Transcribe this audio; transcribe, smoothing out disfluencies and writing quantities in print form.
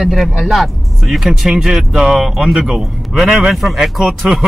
Rev a lot. So you can change it on the go. When I went from Eco to